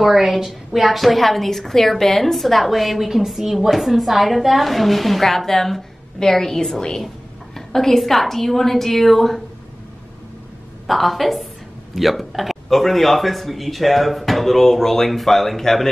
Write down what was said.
Storage, we actually have in these clear bins, so that way we can see what's inside of them and we can grab them very easily. Okay, Scott, do you want to do the office? Yep. Okay. Over in the office, we each have a little rolling filing cabinet.